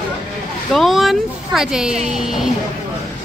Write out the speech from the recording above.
Go on, Freddie.